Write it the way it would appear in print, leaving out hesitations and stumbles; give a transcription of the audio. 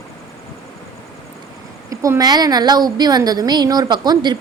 இப்போ மேலே நல்லா உப்பி வந்ததுமே இன்னொரு பக்கம் திருப்பி.